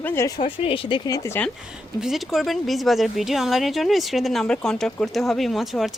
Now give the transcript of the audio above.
যারা সরাসরি এসে দেখে নিতে চান, ভিজিট করবেন বীজ বাজার ভিডিও। অনলাইনের জন্য স্ক্রিনের নাম্বার কন্ট্যাক্ট করতে হবে, ইমো।